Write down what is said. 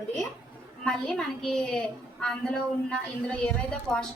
మళ్ళీ మనకి అందులో ఉన్న ఇందులో ఏవైతే పోషక